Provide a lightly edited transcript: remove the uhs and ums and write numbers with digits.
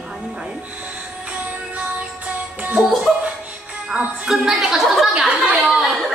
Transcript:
아닌가요? 아, 끝날 때까지 끝난 게 아니에요.